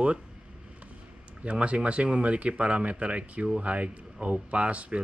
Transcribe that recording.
Yang masing-masing memiliki parameter EQ, high, low pass,